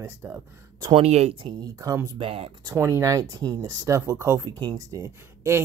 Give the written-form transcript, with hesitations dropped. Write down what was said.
Stuff. 2018, he comes back. 2019, the stuff with Kofi Kingston. And